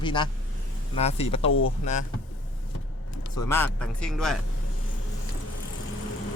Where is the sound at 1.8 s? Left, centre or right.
Left.